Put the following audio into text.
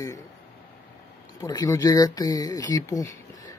Por aquí nos llega este equipo.